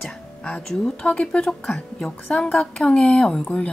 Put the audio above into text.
아주 턱이 뾰족한 역삼각형의 얼굴형.